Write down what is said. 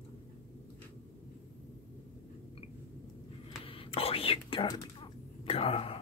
Oh, you gotta be. God.